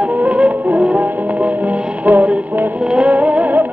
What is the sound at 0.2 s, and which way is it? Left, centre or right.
Music, right.